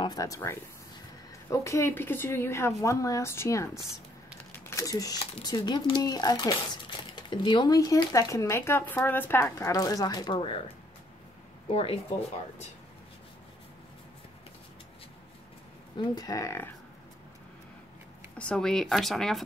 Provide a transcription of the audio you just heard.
If that's right. Okay, Pikachu, you have one last chance to give me a hit. The only hit that can make up for this pack battle is a hyper rare or a full art. Okay. So we are starting off with